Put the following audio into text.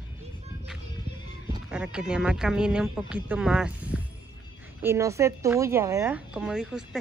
Para que mi mamá camine un poquito más. Y no se tuya, ¿verdad? Como dijo usted.